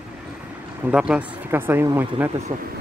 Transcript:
Não dá pra ficar saindo muito, né, pessoal?